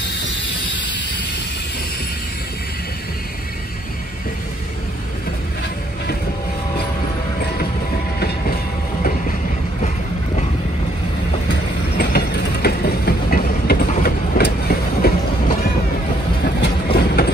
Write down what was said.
(no speech)